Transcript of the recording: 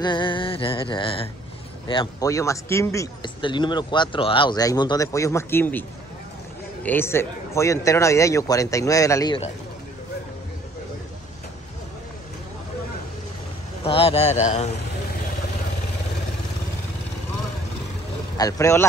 Vean, pollo más Kimbi. Este es el número 4. Ah, o sea, hay un montón de pollos más Kimbi. Ese pollo entero navideño, 49 la libra. Tarara. Alfredo.